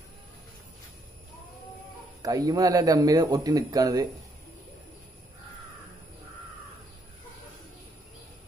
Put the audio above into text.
കയ്യുമ്പോൾ നല്ല ദമ്മിൽ ഒട്ടി നിൽക്കുകയാണിത്.